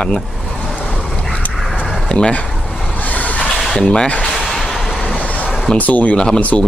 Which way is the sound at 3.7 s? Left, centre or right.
Left.